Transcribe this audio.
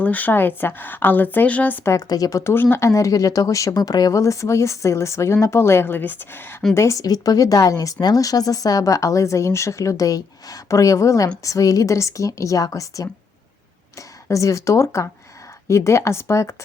Залишається, але цей же аспект дає потужну енергію для того, щоб ми проявили свої сили, свою наполегливість, десь відповідальність не лише за себе, але й за інших людей, проявили свої лідерські якості. З вівторка йде аспект.